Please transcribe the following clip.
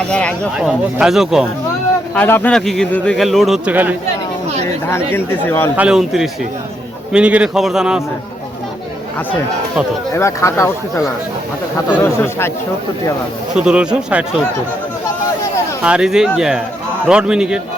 আজও কম। আজও কম। আজ আপনারা কি কিনতে খালি লোড হচ্ছে খালি? ধান কিনতেছি অল্প। খালি 29। মিনিকেটের খবর জানা আছে? আছে। কত? এবার খাতা উঠতেছে না, হাতে খাতা। 1760-70 টাকা বাজার। 1760-70। আর এই যে রড মিনিকেট?